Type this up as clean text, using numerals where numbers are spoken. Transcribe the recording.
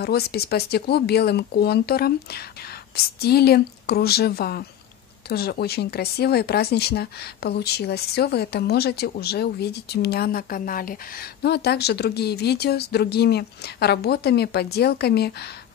Роспись по стеклу белым контуром в стиле кружева. Тоже очень красиво и празднично получилось. Все вы это можете уже увидеть у меня на канале. Ну а также другие видео с другими работами, поделками.